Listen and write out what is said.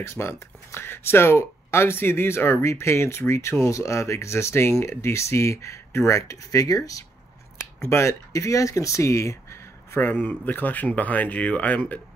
Next month. So obviously these are repaints, retools of existing DC Direct figures. But if you guys can see from the collection behind you, I'm